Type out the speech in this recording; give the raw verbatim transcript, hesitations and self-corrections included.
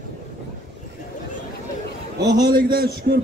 Oholikdan Shukur.